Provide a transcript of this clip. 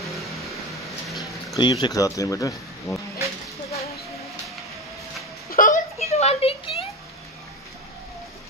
करीब से खिलाते हैं बेटे। उसकी देखिए।